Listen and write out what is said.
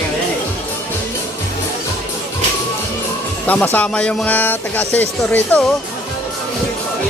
Sama-sama yung mga taga-assistor rito, oh.